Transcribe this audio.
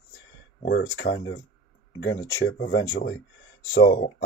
where it's kind of going to chip eventually. So